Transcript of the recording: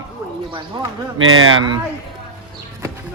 พูดอีกบ้านห้องเพิ่ม แม่น